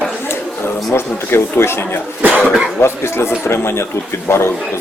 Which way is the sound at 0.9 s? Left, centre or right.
Left.